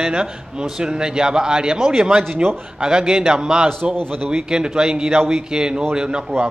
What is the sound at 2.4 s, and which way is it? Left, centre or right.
Speech, right.